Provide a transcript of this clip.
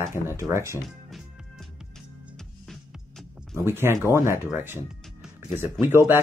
Back in that direction. And we can't go in that direction, because if we go back